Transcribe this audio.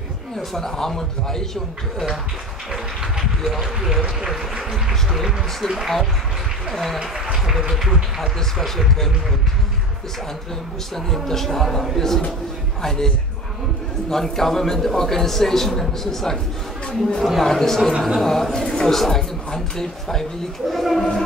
Von Arm und Reich und wir stellen uns dem auch, aber wir tun halt das, was wir können, und das andere muss dann eben der Staat machen. Wir sind eine Non-Government Organization, wenn man so sagt. Wir machen das eben aus eigenem Antrieb, freiwillig.